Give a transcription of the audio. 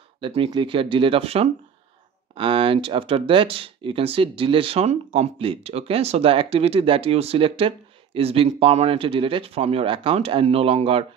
Let me click here delete option, and after that you can see deletion complete. Okay, so the activity that you selected is being permanently deleted from your account and no longer